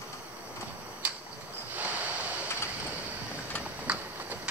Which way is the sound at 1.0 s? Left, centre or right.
Centre.